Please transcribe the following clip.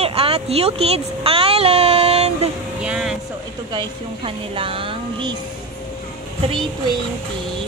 At UKids Island! Yan. So, ito guys yung kanilang list. 320.